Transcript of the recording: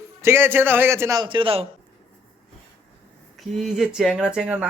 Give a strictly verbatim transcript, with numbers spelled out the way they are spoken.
ঠিক আছে, ছেড়ে দাও, হয়ে গেছে, নাও ছেড়ে দাও। কি যে চ্যাংড়া চ্যাংড়া না।